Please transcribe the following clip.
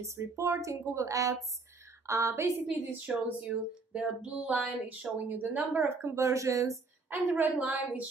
Report in Google Ads. Basically, this shows you the blue line is showing you the number of conversions and the red line is